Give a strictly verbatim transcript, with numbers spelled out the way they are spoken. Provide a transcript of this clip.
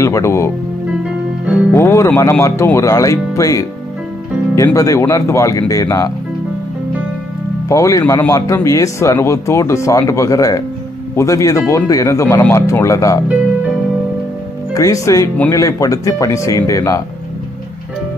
செயல்படுவோம். ஒவ்வொரு மனமாற்றம் ஒரு அழைப்பை என்பதை உணர்ந்து வாழ்கின்றேனா? பவுலின் மனமாற்றம் இயேசு அனுபவத்தோடு சான்று பகர உதவியது போன்று எனது மனமாற்றம் உள்ளதா? கிறிஸ்துவை முன்னிலைப்படுத்தி பணி செய்கின்றேனா?